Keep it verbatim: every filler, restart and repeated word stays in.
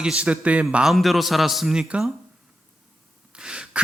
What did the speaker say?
시대 때에 마음대로 살았습니까?